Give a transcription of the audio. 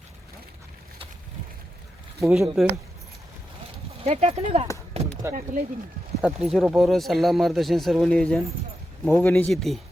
बघू शकतोय. हे टाकलं का? टाकलंय तिने. रात्रीच्या रोपावर सल्ला, मार्गदर्शन, सर्व नियोजन. महोगनी शेती.